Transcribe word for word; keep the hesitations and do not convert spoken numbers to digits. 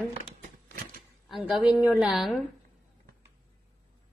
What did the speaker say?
Ang gawin nyo lang,